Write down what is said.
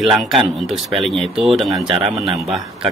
Hilangkan untuk spellingnya itu dengan cara menambah.